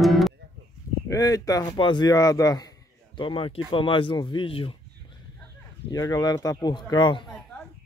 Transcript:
Eita, rapaziada, tamo aqui para mais um vídeo. E a galera tá por cá.